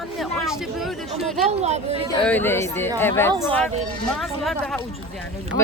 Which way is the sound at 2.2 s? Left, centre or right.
Centre.